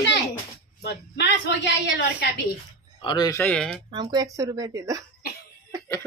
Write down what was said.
बदमाश हो गया ये लड़का भी। और ऐसा ही है। हमको 100 रुपया दे दो।